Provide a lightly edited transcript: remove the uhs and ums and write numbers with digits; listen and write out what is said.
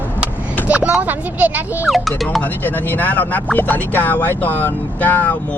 7โมง37นาที 7โมง37นาทีนะ เรานัดที่สาริกาไว้ตอน9โม